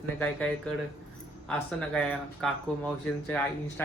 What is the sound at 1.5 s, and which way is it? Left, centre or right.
Speech, centre.